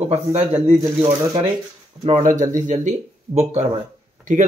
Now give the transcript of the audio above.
पसंद आए जल्दी से जल्दी ऑर्डर करें, अपना ऑर्डर जल्दी से जल्दी बुक करवाएं, ठीक है।